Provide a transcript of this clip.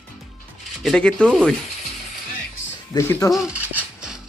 এটা কি তুই? দেখি তো।